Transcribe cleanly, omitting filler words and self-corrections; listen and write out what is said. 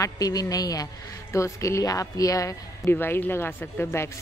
TV नहीं है तो उसके लिए आप यह डिवाइस लगा सकते हो बैक।